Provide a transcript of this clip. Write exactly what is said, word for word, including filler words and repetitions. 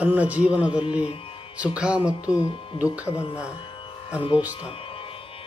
ತನ್ನ ಜೀವನದಲ್ಲಿ ಸುಖ ಮತ್ತು ದುಃಖವನ್ನು ಅನುಭವಿಸ್ತಾನೆ.